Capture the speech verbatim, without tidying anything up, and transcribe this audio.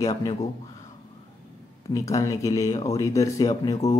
अपने को निकालने के लिए। और इधर से अपने को।